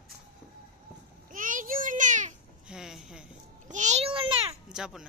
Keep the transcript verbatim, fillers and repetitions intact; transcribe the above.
হ্যাঁ হ্যাঁ, যাবো না।